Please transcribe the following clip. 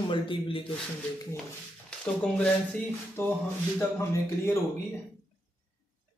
Multiplication देखनी है। तो कंग्रेंसी तो अभी तक हमें क्लियर होगी है।